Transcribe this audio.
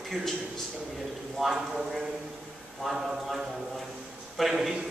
Computer screens, but we had to do line programming, line by line by line. But anyway,